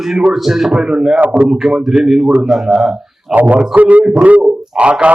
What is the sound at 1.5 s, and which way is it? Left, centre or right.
Speech, centre.